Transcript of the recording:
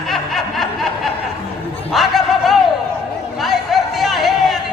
अगं बाबा, काय गर्दी आहे आणि.